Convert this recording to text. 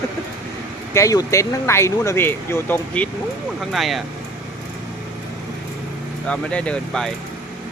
แกอยู่เต็นท์ข้างในนู้นนะพี่ อยู่ตรงพิษนู้นข้างในอ่ะ เราไม่ได้เดินไป